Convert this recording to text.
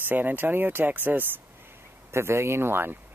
San Antonio, Texas, Pavilion 1.